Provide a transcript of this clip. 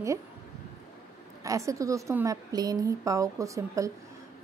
ऐसे तो दोस्तों मैं प्लेन ही पाव को सिंपल।